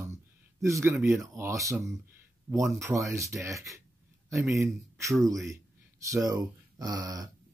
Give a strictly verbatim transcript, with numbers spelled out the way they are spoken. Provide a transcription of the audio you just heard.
Um, this is gonna be an awesome one prize deck. I mean, truly. So, uh,